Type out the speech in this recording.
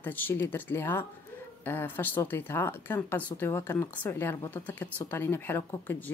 هادشي اللي درت ليها فاش صوتيتها كنبقى نصوتيوها، كنقصوا عليها البطاطا كتصوت علينا بحال هكا كتجي.